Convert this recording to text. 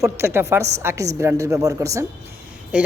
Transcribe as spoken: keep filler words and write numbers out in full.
প্রত্যেকটা পার্টস আকিজ ব্র্যান্ডের ব্যবহার করছেন। এই।